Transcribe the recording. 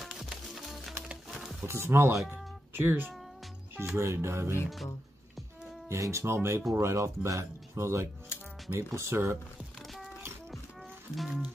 What's it smell like? Cheers. She's ready to dive in. Maple. Yeah, you can smell maple right off the bat. It smells like maple syrup.